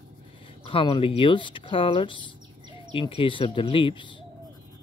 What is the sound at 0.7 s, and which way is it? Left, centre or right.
Speech, left.